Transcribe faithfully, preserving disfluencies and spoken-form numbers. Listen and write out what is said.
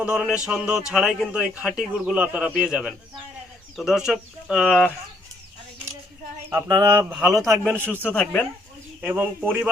ধরনের সন্দেহ ছাড়াই কিন্তু এই খাঁটি গুড়গুলো আপনারা পেয়ে যাবেন। তো দর্শক, আহ, আপনারা ভালো থাকবেন, সুস্থ থাকবেন এবং পরিবার।